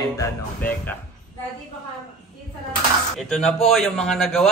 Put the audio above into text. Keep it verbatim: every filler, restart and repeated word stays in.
And ano, Becca. Daddy, baka Ito na po yung mga nagawa.